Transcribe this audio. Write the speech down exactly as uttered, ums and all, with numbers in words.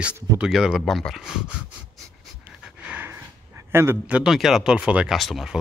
To put together the bumper. And they don't care at all for the customer. For